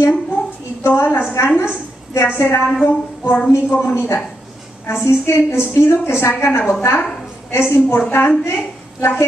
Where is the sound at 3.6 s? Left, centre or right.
Left.